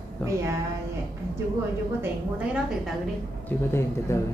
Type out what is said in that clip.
Bây giờ chưa có tiền mua tới đó từ từ đi. Chưa có tiền, từ từ.